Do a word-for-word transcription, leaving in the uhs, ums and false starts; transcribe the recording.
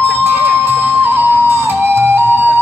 (no speech)